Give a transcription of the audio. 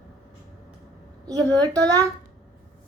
이게 뭐였더라?